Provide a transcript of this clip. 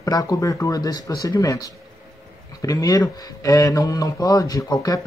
Para a cobertura desses procedimentos. Primeiro, não pode qualquer